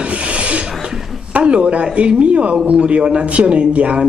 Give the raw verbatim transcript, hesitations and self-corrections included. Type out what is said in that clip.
Allora, il mio augurio a Nazione Indiana.